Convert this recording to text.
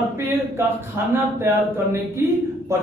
पेड़ का खाना तैयार करने की।